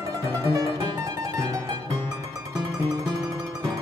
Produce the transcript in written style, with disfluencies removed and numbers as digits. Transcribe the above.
(no speech)